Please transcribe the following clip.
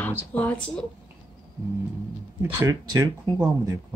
뭐하지? 제일 큰 거 하면 될까?